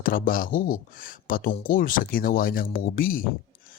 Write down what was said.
Trabaho patungkol sa ginawa niyang movie.